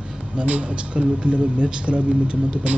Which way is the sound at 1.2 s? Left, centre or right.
Right.